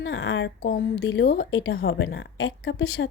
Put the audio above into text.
না, আর কম দিলেও এটা হবে না। 1 কাপের সাথে।